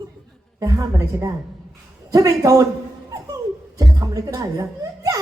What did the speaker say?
และห้ามอะไรฉันได้ ฉันเป็นโจร ฉันจะทำอะไรก็ได้อยู่แล้ว